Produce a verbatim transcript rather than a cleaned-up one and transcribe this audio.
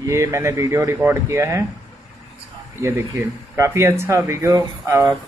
ये मैंने video record किया है, ये देखिए काफ़ी अच्छा वीडियो।